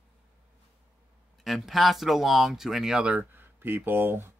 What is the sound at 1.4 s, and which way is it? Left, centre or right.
Speech, centre.